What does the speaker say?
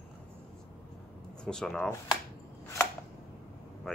Funcional.